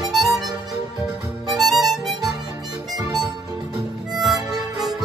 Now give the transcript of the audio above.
(no speech)